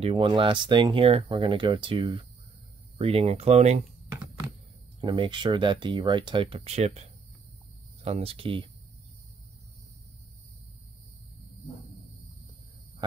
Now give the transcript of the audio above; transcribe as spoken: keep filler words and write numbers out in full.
Do one last thing here. We're gonna go to reading and cloning. I'm gonna make sure that the right type of chip is on this key.